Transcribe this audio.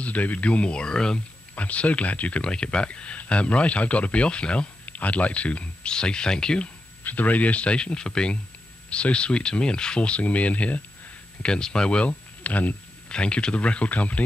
This is David Gilmour. I'm so glad you could make it back. Right, I've got to be off now. I'd like to say thank you to the radio station for being so sweet to me and forcing me in here against my will. And thank you to the record company.